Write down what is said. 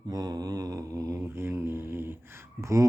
Mohini.